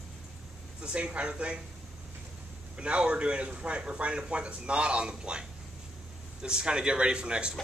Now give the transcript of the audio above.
It's the same kind of thing. But now what we're doing is we're finding a point that's not on the plane. This is kind of get ready for next week.